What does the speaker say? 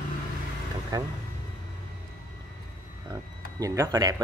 Thẳng thắn. Đó, nhìn rất là đẹp.